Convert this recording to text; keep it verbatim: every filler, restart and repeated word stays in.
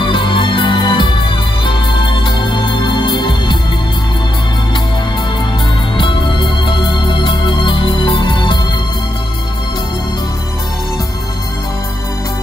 (no speech)